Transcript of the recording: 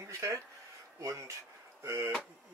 Umgestellt und